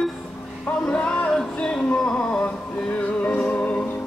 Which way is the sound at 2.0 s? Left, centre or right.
Left.